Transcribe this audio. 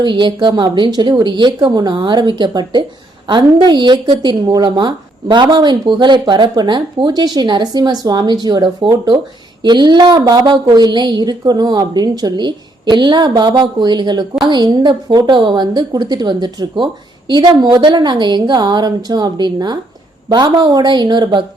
இயக்கம் அப்படின்னு சொல்லி ஒரு இயக்கம் ஒன்று ஆரம்பிக்கப்பட்டு அந்த இயக்கத்தின் மூலமா பாபாவின் புகழை பரப்புன பூஜை ஸ்ரீ நரசிம்ம சுவாமிஜியோட போட்டோ எல்லா பாபா கோயில்லையும் இருக்கணும் அப்படின்னு சொல்லி எல்லா பாபா கோயில்களுக்கும் நாங்கள் இந்த போட்டோவை வந்து கொடுத்துட்டு வந்துட்டு இருக்கோம். இதை முதல்ல நாங்கள் எங்கே ஆரம்பித்தோம் அப்படின்னா, பாபாவோட இன்னொரு